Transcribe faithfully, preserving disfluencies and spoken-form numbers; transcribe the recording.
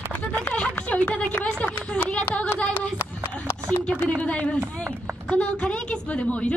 温かい拍手をいただきました。ありがとうございます。新曲でございます。はい。このカレーエキスポでもいろ